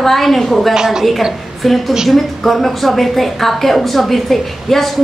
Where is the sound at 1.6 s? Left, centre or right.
Centre.